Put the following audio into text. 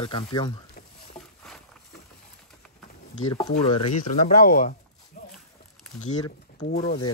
El campeón. Gear puro de registro. ¿No es bravo? No. Gear puro de